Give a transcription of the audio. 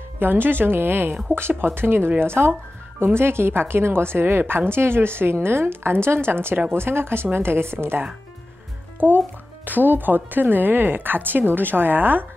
연주 중에 혹시 버튼이 눌려서 음색이 바뀌는 것을 방지해 줄 수 있는 안전장치라고 생각하시면 되겠습니다. 꼭 두 버튼을 같이 누르셔야